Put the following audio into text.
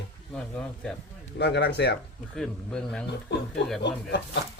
นอนกำลังแสบ นอนกำลังแสบ มันขึ้นเบื้องหนังมันขึ้นคือกันมันเลย